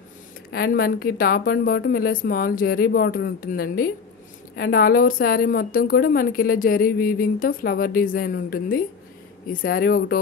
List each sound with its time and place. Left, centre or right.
0.5 s a woman's voice: left